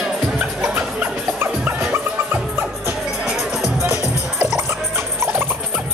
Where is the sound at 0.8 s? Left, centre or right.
Right.